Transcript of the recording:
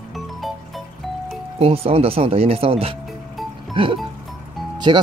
오, 싸운다, 싸운다. 얘네 싸운다. 제가.